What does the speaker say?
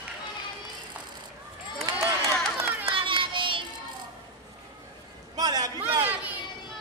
Come on, Abby. Come on, Abby. You got it.